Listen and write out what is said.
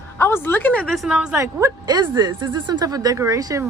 I was looking at this and I was like, what is this? Is this some type of decoration?